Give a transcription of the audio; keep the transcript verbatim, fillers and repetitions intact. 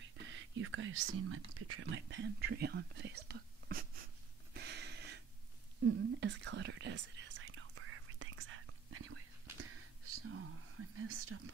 You've guys seen my picture of my pantry on Facebook. As cluttered as it is, I know where everything's at. Anyways, so I messed up.